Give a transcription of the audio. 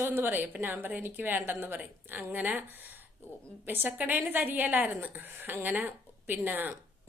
എന്ന് പറയും. അപ്പം ഞാൻ പറയും എനിക്ക് വേണ്ടെന്ന് പറയും. അങ്ങനെ വിശക്കണേന് തരിയലായിരുന്നു. അങ്ങനെ പിന്നെ.